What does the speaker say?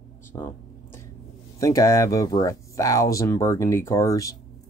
So, I think I have over 1,000 burgundy cars.